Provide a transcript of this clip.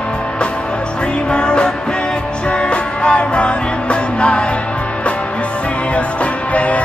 A dreamer of pictures, I run in the night. You see us together.